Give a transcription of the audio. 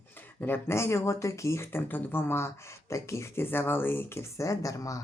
Дряпне його то кігтем, то двома, та кігті завеликі, все дарма.